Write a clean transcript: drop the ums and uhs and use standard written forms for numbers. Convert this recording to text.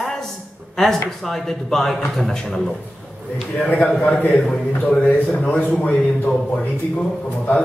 As decided by international law. Quiere recalcar que el movimiento BDS no es un movimiento político como tal.